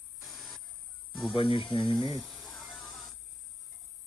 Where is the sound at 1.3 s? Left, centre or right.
Left.